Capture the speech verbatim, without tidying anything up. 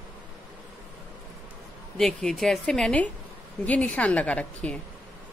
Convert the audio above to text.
देखिए जैसे मैंने ये निशान लगा रखे हैं।